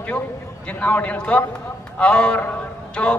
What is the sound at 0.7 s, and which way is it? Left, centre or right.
A man's voice, left.